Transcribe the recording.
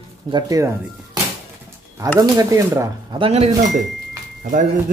Cut ചെയ്താൽ മതി. അതൊന്നും കട്ട് ചെയ്യണ്ടാ, അതങ്ങനെ ഇരുന്നോട്ട്. അതായത്.